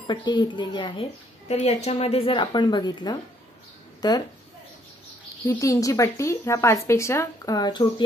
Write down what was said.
पट्टी घेतलेली आहे. तर याच्यामध्ये जर आपण बघितलं तर ही 3ची पट्टी ह्या 5 पेक्षा छोटी.